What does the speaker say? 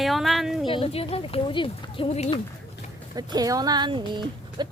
태어났니? 너 지금 상태 개오짐. 개무등임. 왜 태어났니? 왜?